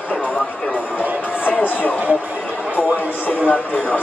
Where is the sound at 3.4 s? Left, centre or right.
Left.